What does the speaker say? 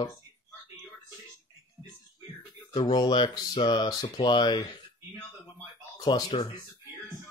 The Rolex supply cluster.